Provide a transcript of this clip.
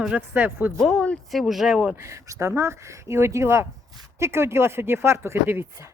Вже все в футбольці, вже он в штанах. І оділа, тільки оділа сьогодні фартух, і дивіться.